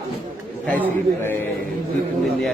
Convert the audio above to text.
খাইছি প্রায় 2-3 দিন।